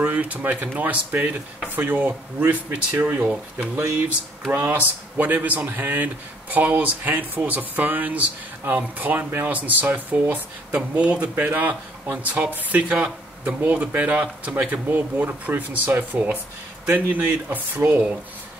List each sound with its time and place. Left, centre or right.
0.0 s speech: right
1.8 s speech: right
4.6 s speech: right
11.4 s speech: right
14.9 s speech: right